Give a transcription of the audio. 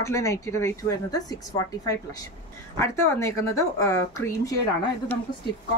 നൈറ്റിയുടെ rate വരുന്നത് 645 plus. അടുത്ത വന്നേക്കുന്നത് ക്രീം ഷെയ്ഡാണ്. ഇത് നമുക്ക് സ്റ്റിഫ്.